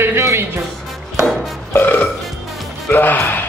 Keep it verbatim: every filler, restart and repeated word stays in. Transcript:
Veja o vídeo.